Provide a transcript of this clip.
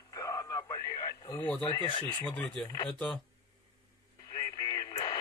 Вот, алкаши, смотрите, это.